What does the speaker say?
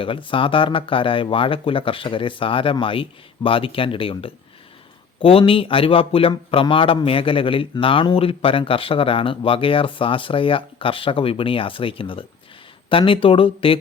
സാധാരണക്കാരായ വാഴക്കുല കർഷകരെ സാരമായി ബാധിക്കാനിടയുണ്ട്. കോന്നി, അരുവാപ്പുലം, പ്രമാടം മേഖലകളിൽ 400-ൽ പരം കർഷകരാണ് വകയാർ സ്വാശ്രയ കർഷക വിപണിയെ ആശ്രയിക്കുന്നത്. തണ്ണിത്തോട്,